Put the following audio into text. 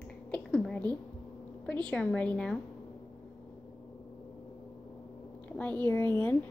I think I'm ready. Pretty sure I'm ready now. Got my earring in.